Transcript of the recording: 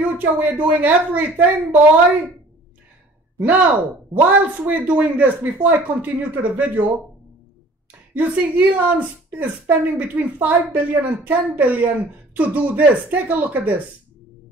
Future, we're doing everything, boy. Now, whilst we're doing this, before I continue to the video, you see Elon is spending between 5 billion and 10 billion to do this. Take a look at this.